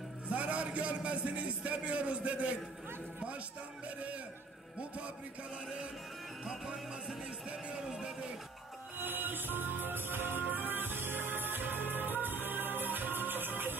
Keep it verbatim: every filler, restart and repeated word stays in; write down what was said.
Zarar görmesini istemiyoruz dedik. Baştan beri bu fabrikaların kapanmasını istemiyoruz dedik.